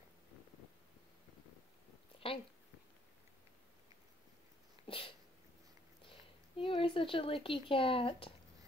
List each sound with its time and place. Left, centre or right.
2.1 s a sound: left
4.8 s sneeze: left
6.6 s speech: left